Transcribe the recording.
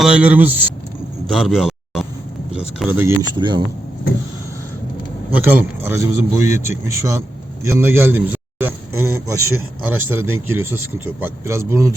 Adaylarımız dar bir alan. Biraz karada geniş duruyor ama. Bakalım aracımızın boyu yetecek mi? Şu an yanına geldiğimizde önü başı araçlara denk geliyorsa sıkıntı yok. Bak biraz burnu.